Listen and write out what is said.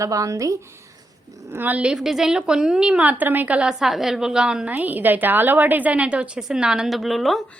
బాగుంది. లీఫ్ డిజైన్లో కొన్ని మాత్రమే కలర్స్ అవైలబుల్గా ఉన్నాయి. ఇదైతే all over design అయితే వచ్చేసింది ఆనంద్ బ్లూలో.